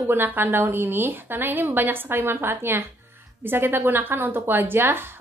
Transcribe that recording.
Gunakan daun ini karena ini banyak sekali manfaatnya. Bisa kita gunakan untuk wajah,